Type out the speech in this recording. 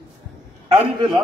Arrivé là,